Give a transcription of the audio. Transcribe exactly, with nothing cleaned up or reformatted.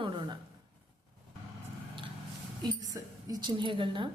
ನೋಡೋಣ. ಈ ಸ ಈ ಚಿಹ್ನೆಗಳನ್ನ.